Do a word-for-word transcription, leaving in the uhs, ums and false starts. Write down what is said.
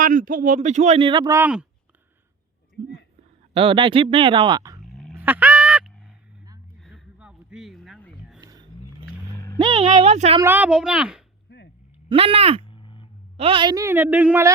นพวกผมไปช่วยนี่รับรอง เออ ได้คลิปแน่เราอ่ะ นี่ไงรถสามล้อผมนะ นั่นนะ เออ ไอ้นี่เนี่ยดึงมาแล้ว